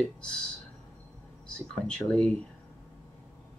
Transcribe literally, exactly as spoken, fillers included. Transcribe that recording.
Sequentially.